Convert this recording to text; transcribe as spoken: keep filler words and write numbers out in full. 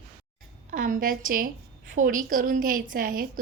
आंब्याचे फोडी करून घ्यायचे आहे.